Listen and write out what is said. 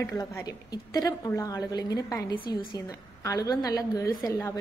ആയിട്ടുള്ള കാര്യം. ഇത്തരം ഉള്ള ആളുകൾ ഇങ്ങനെ പാൻറ്റീസ് യൂസ് ചെയ്യുന്ന ആളുകൾ നല്ല ഗേൾസ് എല്ലാവരും.